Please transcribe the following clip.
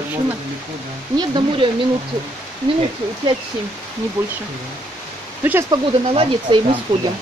Вершина. Нет, до моря минут 5-7, не больше. Но сейчас погода наладится, и мы сходим.